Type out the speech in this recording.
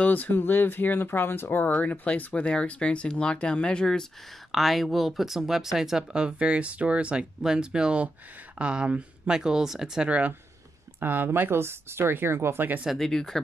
Those who live here in the province or are in a place where they are experiencing lockdown measures, I will put some websites up of various stores like Lensmill, Michael's, etc. The Michael's store here in Guelph, like I said, they do